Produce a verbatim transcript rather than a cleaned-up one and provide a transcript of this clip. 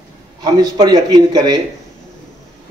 हम इस पर यकीन करें।